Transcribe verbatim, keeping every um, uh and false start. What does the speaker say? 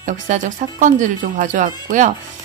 역사적 사건들을 좀 가져왔고요.